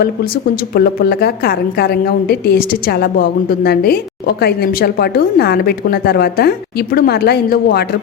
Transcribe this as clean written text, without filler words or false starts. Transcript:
పులుసు కొంచెం పుల్ల పుల్లగా కారం కారంగా ఉంటే టేస్ట్ చాలా బాగుంటుందండి. ఒక 5 నిమిషాల పాటు నానబెట్టుకున్న తర్వాత ఇప్పుడు మరలా ఇందులో వాటర్